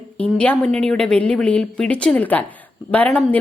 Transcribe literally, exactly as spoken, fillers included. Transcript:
India മുന്നണിയുടെ വെല്ലുവിളിയിൽ പിടിച്ചു നിൽക്കാൻ ഭരണം.